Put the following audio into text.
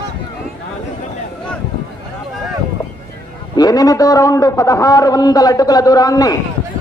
ఎనిమిదో రౌండ్ 1600 అడుగుల దూరాన్ని.